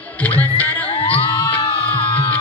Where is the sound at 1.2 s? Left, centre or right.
Left.